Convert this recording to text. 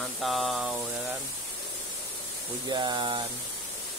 Mantau ya kan. Hujan.